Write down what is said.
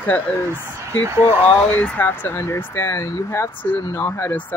Because people always have to understand, you have to know how to